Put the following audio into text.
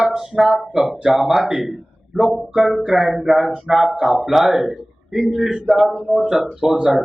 શખ્સના કબજામાંથી local crime બ્રાન્ચના કાફલાએ English દારૂનો જથ્થો ઝડપી.